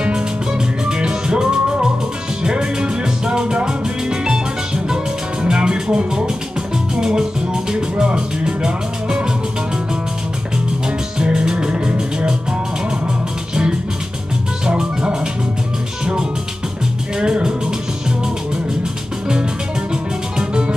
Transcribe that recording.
Me deixou cheio de saudade e paixão, não me conformo com a sua privacidade. Você partiu, saudade me deixou, eu chorei.